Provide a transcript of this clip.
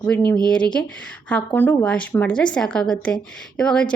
ನೀವು ಹೇರಿಗೆ ಹಾಕ್ಕೊಂಡು ವಾಶ್ ಮಾಡಿದ್ರೆ ಸಾಕಾಗುತ್ತೆ. ಇವಾಗ.